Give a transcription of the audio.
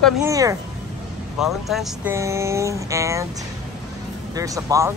Come here. Valentine's Day, and there's a